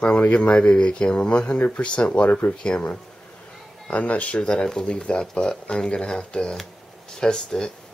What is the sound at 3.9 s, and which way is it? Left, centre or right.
Speech, left.